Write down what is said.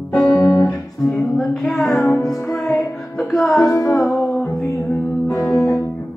Still I can't describe the ghost of you.